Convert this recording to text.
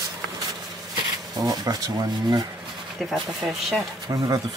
A lot better when they've had the first shed. When they've had the